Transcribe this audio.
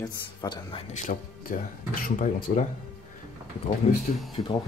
Jetzt, warte, nein, ich glaube, der ist schon bei uns, oder? Wir brauchen